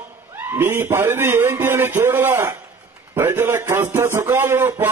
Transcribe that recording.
మీ పరిధి ఏంటి అని చూడలా, ప్రజల కష్ట సుఖాలలో.